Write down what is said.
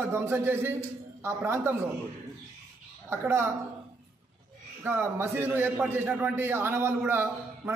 ధ్వంసం చేసి ఆ ప్రాంతంలో అక్కడ ఒక మసీదును ఏర్పాటు చేసినటువంటి ఆనవాళ్ళు కూడా మన.